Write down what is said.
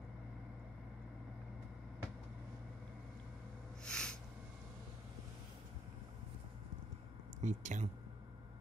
みーちゃん。